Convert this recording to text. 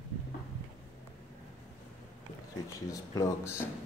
Switches, plugs.